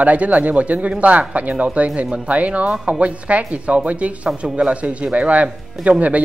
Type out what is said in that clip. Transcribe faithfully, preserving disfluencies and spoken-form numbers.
Và đây chính là nhân vật chính của chúng ta. Thoạt nhìn đầu tiên thì mình thấy nó không có khác gì so với chiếc Samsung Galaxy J bảy Prime. Nói chung thì bây